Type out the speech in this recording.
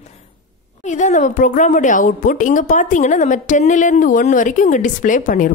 இதான் நம்ம ப்ரோக்ராமோடைய அவுட்புட். இங்கே பார்த்தீங்கன்னா நம்ம 10லேருந்து 1 வரைக்கும் இங்கே டிஸ்பிளே பண்ணிருக்கோம்.